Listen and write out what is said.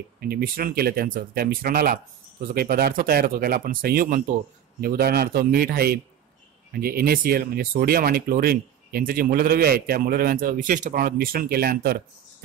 म्हणजे मिश्रण केलं त्यांचं, त्या मिश्रणाला तो जो काही पदार्थ तयार होतो त्याला आपण संयुग म्हणतो. म्हणजे उदाहरणार्थ मीठ आहे, म्हणजे NaCl, म्हणजे सोडियम आणि क्लोरीन यांचं जे मूलद्रव्य आहे त्या मूलद्रव्यांचं विशिष्ट प्रमाणात मिश्रण केल्यानंतर.